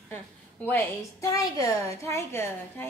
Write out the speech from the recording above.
Where is tiger? Tiger.